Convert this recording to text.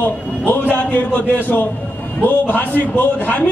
बहुजातिहरूको देश हो, बहुभाषिक बहुधार्मिक।